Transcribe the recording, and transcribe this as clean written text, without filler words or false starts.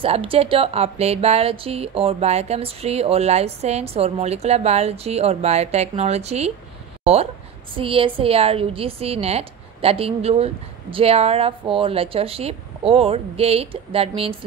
Subject of applied biology or biochemistry or life science or molecular biology or biotechnology or CSIR UGC NET, that include JRF or lectureship, or GATE, that means